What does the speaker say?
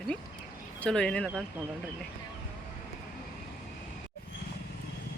ಚಲೋ ಏನೇನದ ಅಂತ ನೋಡೋಣ ಇಲ್ಲಿ.